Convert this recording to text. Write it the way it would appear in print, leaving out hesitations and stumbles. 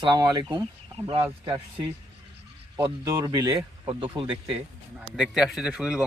আসসালামু আলাইকুম। আমরা আজকে আসছি পদ্মর বিলে পদ্ম ফুল দেখতে দেখতে আসছি যে সুনীল।